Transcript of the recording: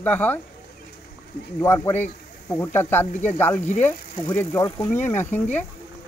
দেওয়া হয়, দেওয়ার পরে পুকুরটার চারদিকে জাল ঘিরে পুকুরের জল কমিয়ে মেশিন দিয়ে।